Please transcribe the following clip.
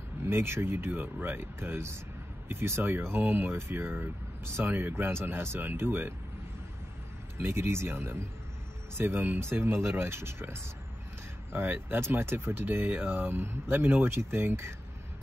Make sure you do it right, because if you sell your home or if your son or your grandson has to undo it, make it easy on them. Save them a little extra stress. All right, that's my tip for today. Let me know what you think.